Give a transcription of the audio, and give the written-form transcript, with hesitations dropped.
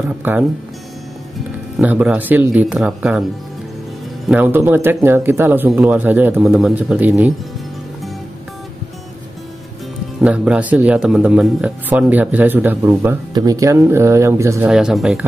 Terapkan. Nah, berhasil diterapkan. Nah, untuk mengeceknya kita langsung keluar saja ya teman-teman, seperti ini. Nah, berhasil ya teman-teman, font di HP saya sudah berubah. Demikian yang bisa saya sampaikan.